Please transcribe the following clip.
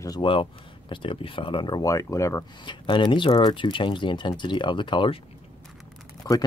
As well. I guess they'll be filed under white, whatever. And then these are to change the intensity of the colors. Quick.